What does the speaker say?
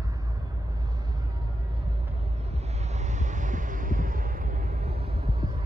(no speech)